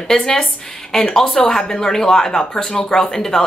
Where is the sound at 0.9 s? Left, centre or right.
Centre.